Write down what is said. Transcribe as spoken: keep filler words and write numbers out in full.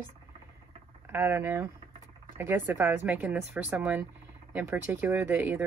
I don't know. I guess if I was making this for someone in particular that either